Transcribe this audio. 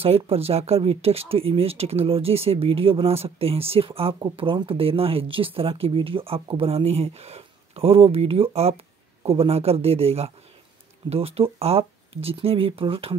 Site पर जाकर भी text to image technology से वीडियो बना सकते हैं। सिर्फ आपको प्रॉम्प्ट देना है जिस तरह की वीडियो आपको बनानी है और वो वीडियो आपको बनाकर दे देगा। दोस्तों, आप जितने भी प्रोडक्ट हम